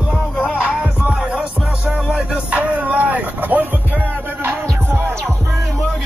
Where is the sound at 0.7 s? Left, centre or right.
Centre.